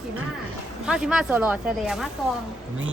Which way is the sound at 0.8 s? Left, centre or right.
Centre.